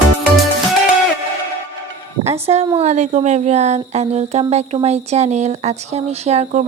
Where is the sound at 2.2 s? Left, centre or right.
Right.